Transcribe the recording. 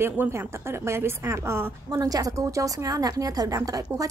លាង4 5ទឹកទៅដើម្បីឲ្យវាស្អាតល្អ។ មុននឹងចាក់សាគូចូលស្ងោរអ្នកគ្នាត្រូវដាំទឹកឲ្យពុះហើយ។